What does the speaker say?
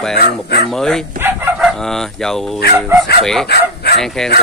Bạn một năm mới giàu sức khỏe, an khang.